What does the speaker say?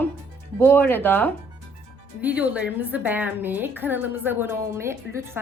Bu arada videolarımızı beğenmeyi, kanalımıza abone olmayı lütfen.